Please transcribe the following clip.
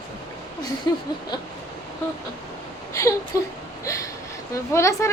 बोला सर.